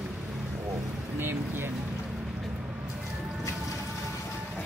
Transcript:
โอ้ เนมเทียน